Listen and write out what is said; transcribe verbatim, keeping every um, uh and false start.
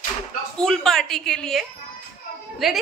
Pool party के लिए। Ready?